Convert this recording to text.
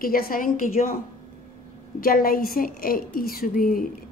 Que ya saben que yo ya la hice y subí.